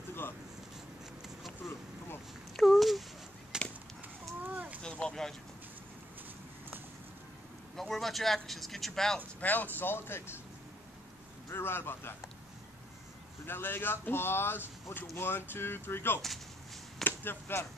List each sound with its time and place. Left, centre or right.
2.5 s a sound: centre
3.5 s chop: centre
4.4 s a sound: right
4.8 s vehicle: centre
7.7 s speech: centre
9.4 s speech: left
11.5 s speech: left
13.5 s speech: left
17.0 s chop: left